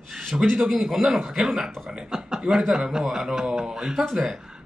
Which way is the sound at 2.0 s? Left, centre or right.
Centre.